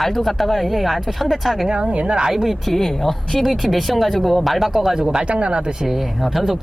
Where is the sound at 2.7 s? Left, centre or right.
Centre.